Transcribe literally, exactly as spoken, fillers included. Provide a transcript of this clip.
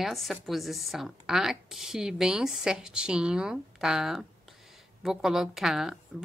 Essa posição aqui bem certinho, tá? Vou colocar.